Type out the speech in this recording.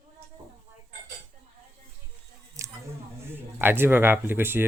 आजी बघा आपली कशी.